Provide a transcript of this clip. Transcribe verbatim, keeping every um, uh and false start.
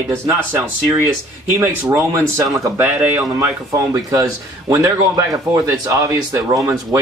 Does not sound serious. He makes Roman sound like a bad A on the microphone because when they're going back and forth, it's obvious that Roman's way